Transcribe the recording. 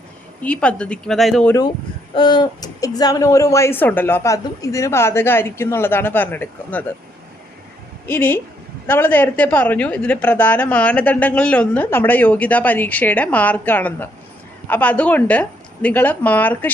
ഈ പദ്ധതിക്കും, അതായത് ഓരോ എക്സാമിന് ഓരോ വയസ്സുണ്ടല്ലോ, അപ്പോൾ അതും ഇതിന് ബാധകമായിരിക്കും എന്നുള്ളതാണ് പറഞ്ഞെടുക്കുന്നത്. ഇനി നമ്മൾ നേരത്തെ പറഞ്ഞു, ഇതിന് പ്രധാന മാനദണ്ഡങ്ങളിലൊന്ന് നമ്മുടെ യോഗ്യതാ പരീക്ഷയുടെ മാർക്കാണെന്ന്. അപ്പം അതുകൊണ്ട് നിങ്ങൾ മാർക്ക്